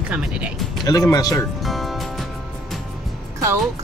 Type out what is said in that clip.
Coming today. And look at my shirt. Coke.